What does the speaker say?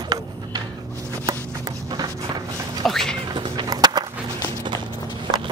Okay.